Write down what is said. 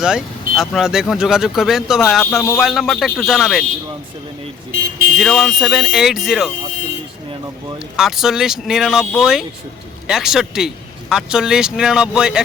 যায় আপনারা দেখুন, যোগাযোগ করবেন। তো ভাই, আপনার মোবাইল নাম্বারটা একটু জানাবেন। 01780। 01780। 48 99। 48 99। 61। 61, 48 99।